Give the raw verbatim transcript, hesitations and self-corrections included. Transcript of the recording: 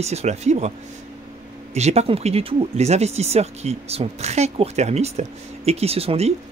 Sur la fibre. Et j'ai pas compris du tout les investisseurs qui sont très court-termistes et qui se sont dit.